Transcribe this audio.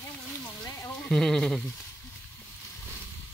ยังบ่มีหม่องแล้ว